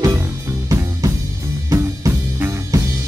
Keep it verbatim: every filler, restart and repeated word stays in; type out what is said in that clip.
(no speech)